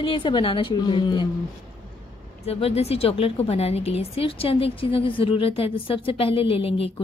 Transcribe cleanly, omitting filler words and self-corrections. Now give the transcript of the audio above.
चलिए इसे बनाना शुरू करते हैं। ज़बरदस्ती चॉकलेट को बनाने के लिए सिर्फ चंद एक चीज़ों की ज़रूरत है। तो सबसे पहले ले लेंगे।